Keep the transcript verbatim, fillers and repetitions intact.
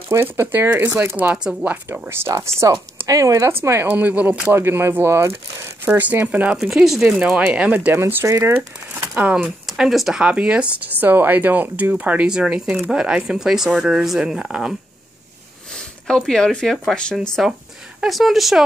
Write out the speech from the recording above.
With, but there is like lots of leftover stuff. So anyway, that's my only little plug in my vlog for Stampin' Up. In case you didn't know, I am a demonstrator. Um, I'm just a hobbyist, so I don't do parties or anything, but I can place orders and um, help you out if you have questions. So I just wanted to show.